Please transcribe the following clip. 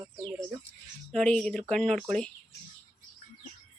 ತಂದಿರೋದು. ನೋಡಿ, ಇದ್ರ ಕಣ್ಣು ನೋಡ್ಕೊಳ್ಳಿ.